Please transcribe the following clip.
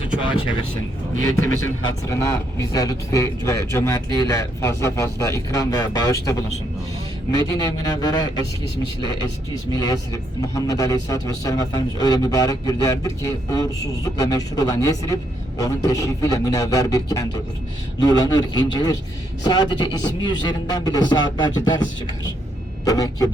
Çoğa çevirsin. Niyetimizin hatırına bize lütfu ve cömertliğiyle fazla fazla ikram ve bağışta bulunsun. Medine-i Münevvere eski ismiyle Yesrib, Muhammed Aleyhisselatü Vesselam Efendimiz öyle mübarek bir yerdir ki uğursuzlukla meşhur olan Yesrib onun teşrifiyle münevver bir kent olur. Nurlanır, incelir. Sadece ismi üzerinden bile saatlerce ders çıkar. Demek ki.